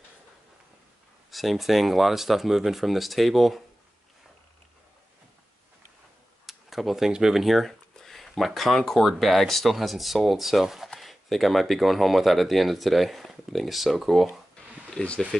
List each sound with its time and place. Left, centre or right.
1.3 s speech: centre
6.4 s a sound: centre
7.1 s speech: centre
15.0 s speech: left